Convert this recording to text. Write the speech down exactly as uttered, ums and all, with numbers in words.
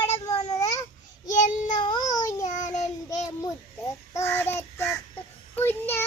പോകുന്നത് എന്നോ ഞാൻ എന്റെ മുറ്റത്തൊരറ്റത്ത്. കുഞ്ഞ.